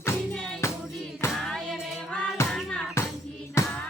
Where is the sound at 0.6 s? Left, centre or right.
Left.